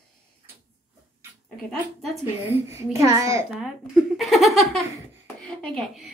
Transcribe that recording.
Okay, that's weird. We can stop that. Okay.